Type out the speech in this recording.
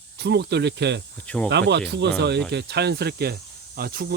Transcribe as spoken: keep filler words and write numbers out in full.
주목도 이렇게 나무가 주목 같지? 어, 죽어서 이렇게 자연스럽게 아, 죽.